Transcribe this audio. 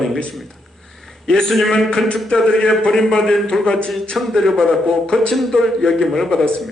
것입니다. 예수님은 건축자들에게 버림받은 돌같이 천대를 받았고 거친 돌 여김을 받았습니다.